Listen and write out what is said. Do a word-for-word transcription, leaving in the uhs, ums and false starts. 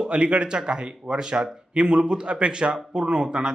अलीकडच्या काही वर्षात ही मूलभूत अपेक्षा पूर्ण होताना.